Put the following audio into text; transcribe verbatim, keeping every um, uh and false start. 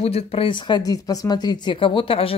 Будет происходить. Посмотрите, кого-то ожидает.